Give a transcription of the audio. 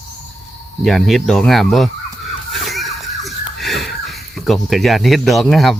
ย่านเห็ดดอกงามบ่ กล้องก็ย่านเห็ดดอกงาม